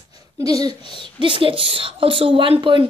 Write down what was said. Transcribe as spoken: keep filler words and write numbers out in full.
This is this gets also one point.